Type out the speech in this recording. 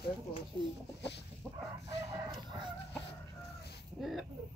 That was.